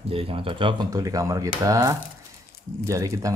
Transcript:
Jadi sangat cocok untuk di kamar kita. Jadi kita